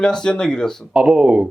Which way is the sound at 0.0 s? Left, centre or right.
Centre.